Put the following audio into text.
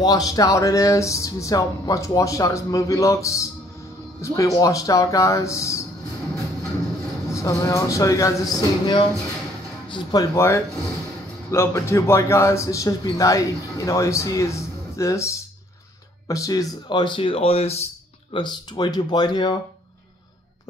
Washed out it is. You can see how much washed out this movie looks. It's pretty washed out, guys. So I'll show you guys this scene here. This is pretty bright. A little bit too bright, guys. It should be night. You know, all you see is this. All you see is all this looks way too bright here.